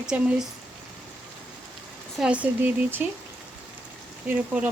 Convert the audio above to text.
চামচ সস দিয়ে দিয়েছি। এর উপর।